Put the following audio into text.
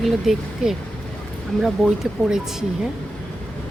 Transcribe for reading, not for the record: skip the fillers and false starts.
এগুলো দেখতে আমরা বইতে পড়েছি, হ্যাঁ।